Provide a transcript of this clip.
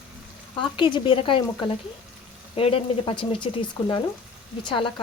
Half KG బీరకాయ ముక్కలకి 7-8 పచ్చిమిర్చి తీసుకున్నాను. ఇవి చాలా.